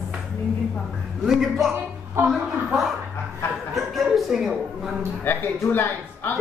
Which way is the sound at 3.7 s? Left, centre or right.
Centre.